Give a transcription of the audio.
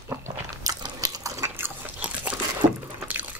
(no speech)